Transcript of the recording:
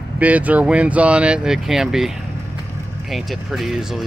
Bids or winds on it, it can be painted pretty easily.